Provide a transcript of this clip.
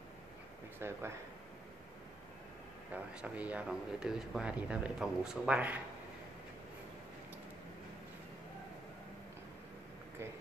Quay sơ qua. Rồi sau khi phòng ngủ thứ tư qua thì ta về phòng ngủ số 3. Ok.